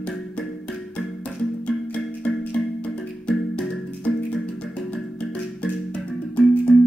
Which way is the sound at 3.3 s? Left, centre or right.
Left.